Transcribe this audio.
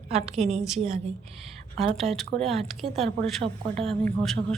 আটকে নিয়েছি আগে, ভালো টাইট করে আটকে তারপরে সব কটা আমি ঘষা।